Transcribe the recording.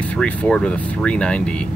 3 Ford with a 390.